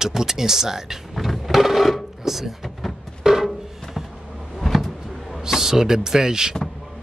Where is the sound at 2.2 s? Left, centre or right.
Centre.